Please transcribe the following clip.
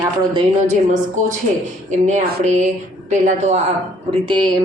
આપણો દહીંનો જે મસ્કો છે એમને આપણે પહેલાં તો આ રીતે.